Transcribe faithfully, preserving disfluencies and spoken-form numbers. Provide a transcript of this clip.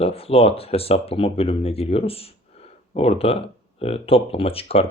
Float hesaplama bölümüne geliyoruz. Orada e, toplama, çıkarma.